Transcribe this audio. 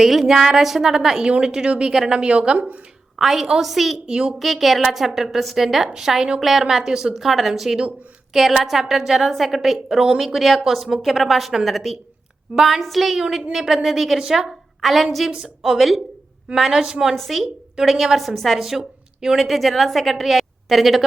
ഞായറാഴ്ച നടന്ന യൂണിറ്റ് രൂപീകരണം യോഗം IOC UK Kerala chapter president Shinu Clare Mathews ഉദ്ഘാടനം ചെയ്തു. Kerala chapter general secretary Romy Kuriakose മുഖ്യപ്രഭാഷണം നടത്തി. ബാൺസ്ലെ യൂണിറ്റിനെ പ്രതിനിധീകരിച്ച് അലൻ ജെയിംസ് ഒവിൽ, മനോജ് മോൻസി തുടങ്ങിയവർ സംസാരിച്ചു. യൂണിറ്റ് ജനറൽ സെക്രട്ടറിയായി തെരഞ്ഞെടുക്കപ്പെട്ട.